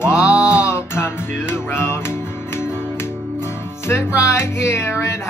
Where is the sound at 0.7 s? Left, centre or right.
Left.